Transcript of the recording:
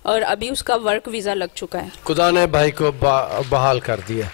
और अभी उसका वर्क वीज़ा लग चुका है। खुदा ने भाई को बहाल कर दिया।